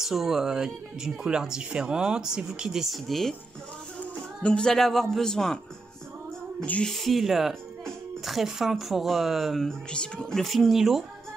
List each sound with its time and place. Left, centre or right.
0.0 s speech: centre
4.0 s speech: centre
6.6 s speech: left
6.9 s speech: centre
10.4 s speech: centre